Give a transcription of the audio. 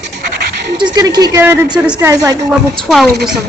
I'm just gonna keep going until this guy's like level 12 or something.